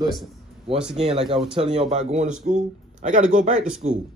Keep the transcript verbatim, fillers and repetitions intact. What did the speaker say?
Listen, once again, like I was telling y'all about going to school, I gotta go back to school.